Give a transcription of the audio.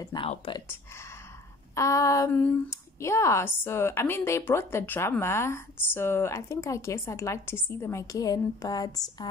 Now, but yeah, so I mean, they brought the drama, so I guess I'd like to see them again, but.